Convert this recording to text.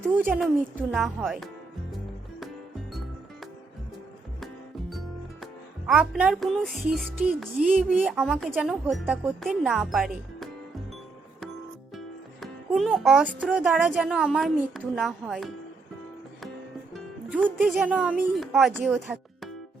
যেন মৃত্যু না হয়। আপনার কোনো সৃষ্টি জীবই আমাকে যেন হত্যা করতে না পারে। কোনো অস্ত্র দ্বারা যেন আমার মৃত্যু না হয়। যুদ্ধে যেন আমি অজেয় থাকি।